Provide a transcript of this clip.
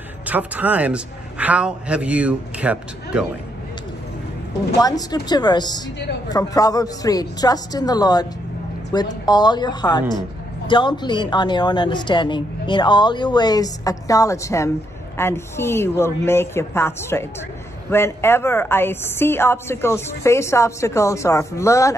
Tough times, how have you kept going? One scripture verse from Proverbs 3, trust in the Lord with all your heart. Don't lean on your own understanding. In all your ways, acknowledge him, and he will make your path straight. Whenever I see obstacles, face obstacles, or learn